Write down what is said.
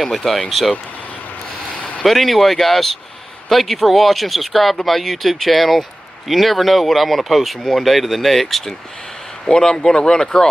Thing. So, but anyway, guys, thank you for watching. Subscribe to my YouTube channel. You never know what I'm going to post from one day to the next and what I'm going to run across.